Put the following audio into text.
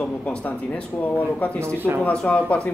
Domnul Constantinescu au alocat Institutul Național al Patrimoniului.